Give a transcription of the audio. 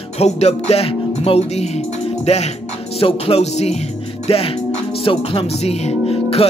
Hold up that moldy, that so closey, that so clumsy. Cut.